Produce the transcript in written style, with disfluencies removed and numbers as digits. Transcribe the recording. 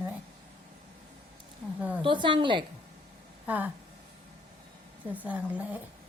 तो चांगला आहे का? हा, ते चांगलं आहे.